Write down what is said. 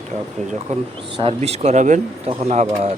তো আপনি যখন সার্ভিস করাবেন তখন আবার।